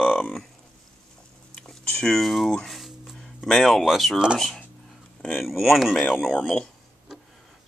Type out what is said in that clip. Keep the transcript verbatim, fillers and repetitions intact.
Um, two male lessers and one male normal.